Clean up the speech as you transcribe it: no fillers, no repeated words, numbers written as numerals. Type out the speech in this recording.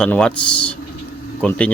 Watts. Continue.